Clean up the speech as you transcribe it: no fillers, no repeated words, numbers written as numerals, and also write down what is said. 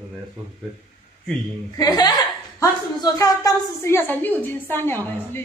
人说是个巨婴。他是不是说他当时生下才6斤3两还是6？